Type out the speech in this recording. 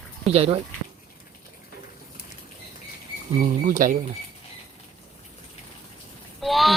ลูกใหญ่ด้วย ลูกใหญ่ด้วยนะ